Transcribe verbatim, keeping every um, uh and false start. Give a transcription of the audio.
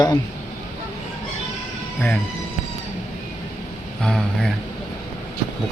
Ayan. Ah, ayan.